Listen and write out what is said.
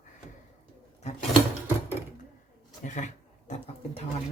ตัดออก นะคะตัดออกเป็นทอน